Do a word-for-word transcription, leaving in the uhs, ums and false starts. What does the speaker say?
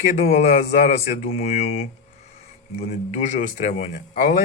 Викидували, а зараз, я думаю, вони дуже востребовані. Але